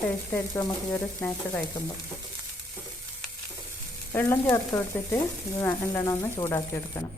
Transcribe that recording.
ടേസ്റ്റായിരിക്കും നമുക്ക് ഈ ഒരു സ്നാക്സ് കഴിക്കുമ്പോൾ. വെള്ളം ചേർത്ത് കൊടുത്തിട്ട് ഇത് നല്ലോണം ഒന്ന് ചൂടാക്കി എടുക്കണം.